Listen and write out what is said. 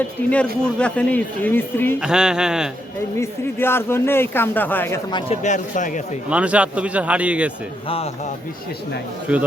টিনের গুড় বেচেনি মিস্ত্রি। হ্যাঁ হ্যাঁ হ্যাঁ। এই মিস্ত্রি দেওয়ার জন্য এই কামটা হয়ে গেছে, মানুষের বের হয়ে গেছে, মানুষের আত্মবিশ্বাস হারিয়ে গেছে। হ্যাঁ হ্যাঁ, বিশ্বাস নাই। প্রিয়।